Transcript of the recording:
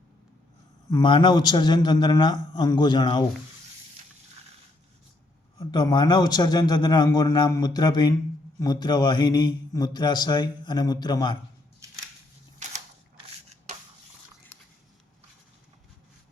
માનવ ઉત્સર્જન તંત્રના અંગો જણાવો. તો માનવ ઉત્સર્જન તંત્રના અંગોના નામ મૂત્રપિંડ, મૂત્રવાહિની, મૂત્રાશય અને મૂત્રમાર્ગ.